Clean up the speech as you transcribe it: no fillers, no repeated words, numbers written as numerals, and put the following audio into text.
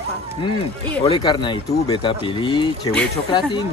Oleh karena itu beta pilih cewek coklatin.